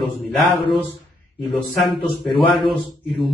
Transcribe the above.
Los Milagros y los santos peruanos.